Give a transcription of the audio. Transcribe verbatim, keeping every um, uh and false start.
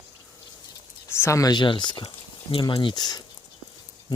Same zielsko. Nie ma nic.